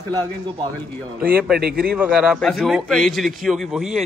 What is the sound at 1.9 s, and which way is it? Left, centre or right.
A man's voice, centre.